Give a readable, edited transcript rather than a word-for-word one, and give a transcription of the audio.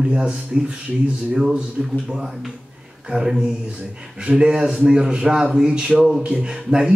Остывшие звезды губами. Карнизы, железные ржавые челки.